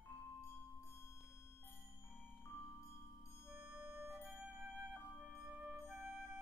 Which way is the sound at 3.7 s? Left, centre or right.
Centre.